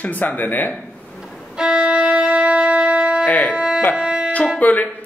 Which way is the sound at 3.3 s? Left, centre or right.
Left.